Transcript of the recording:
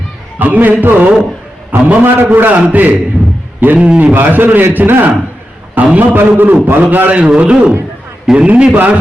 అమ్మ ఎంతో అమ్మ మాట కూడా అంతే. ఎన్ని భాషలు నేర్చినా అమ్మ పలుకులు పలుకాడని రోజు ఎన్ని భాష.